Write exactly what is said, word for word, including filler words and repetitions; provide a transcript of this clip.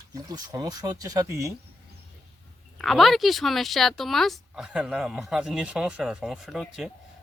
কিন্তু সমস্যা হচ্ছে সাথী, আবার কি সমস্যা এত মাছ? না, মাছ নিয়ে সমস্যা না, সমস্যাটা হচ্ছে।